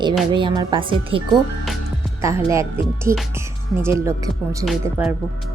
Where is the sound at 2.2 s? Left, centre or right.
Centre.